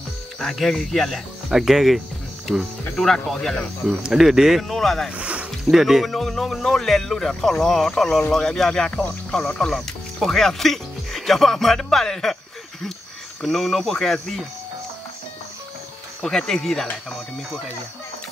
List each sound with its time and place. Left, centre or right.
0.4 s speech: centre
3.8 s speech: centre
5.1 s speech: centre
5.7 s speech: centre
9.7 s speech: centre
13.4 s speech: centre
16.2 s speech: centre